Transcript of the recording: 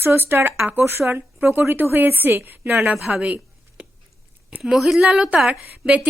স্রষ্টার আকর্ষণ প্রকটিত হয়েছে নানাভাবে। মোহিতলালও তার।